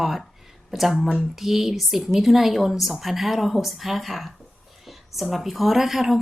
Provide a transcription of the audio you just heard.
ประจำวันที่ 10 มิถุนายน 2565 ค่ะ สำหรับวิเคราะห์ราคาทอง